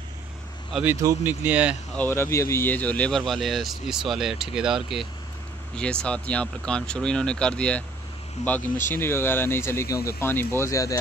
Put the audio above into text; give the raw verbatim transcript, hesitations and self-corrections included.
अभी धूप निकली है और अभी अभी ये जो लेबर वाले हैं इस वाले ठेकेदार के, ये साथ यहाँ पर काम शुरू इन्होंने कर दिया है। बाकी मशीनरी वगैरह नहीं चली क्योंकि पानी बहुत ज़्यादा है।